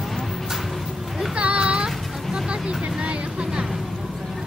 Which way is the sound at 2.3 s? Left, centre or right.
Right.